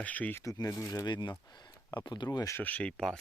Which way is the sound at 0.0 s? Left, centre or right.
Centre.